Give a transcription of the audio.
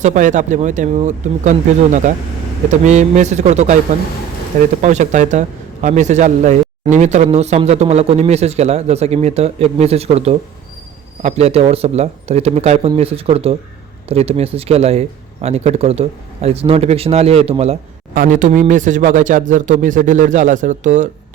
WhatsApp आहेत आपल्यामुळे, त्यामुळे तुम्ही कन्फ्यूज होऊ नका. इथं मी मेसेज करतो काही पण, तर इथं पाहू शकता, इथं हा मेसेज आलेला आहे. आणि मित्रांनो, समजा तुम्हाला कोणी मेसेज केला, जसं की मी इथं एक मेसेज करतो आपल्या त्या व्हॉट्सअपला, तर इथं मी काय पण मेसेज करतो. तर इथं मेसेज केला आहे आणि कट करतो आणि नोटिफिकेशन आली आहे तुम्हाला. आणि तुम्ही मेसेज बघायच्या आत जर तो मेसेज डिलीट झाला असेल तो.